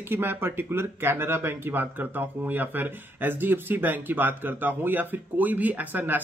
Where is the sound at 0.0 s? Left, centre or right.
Right.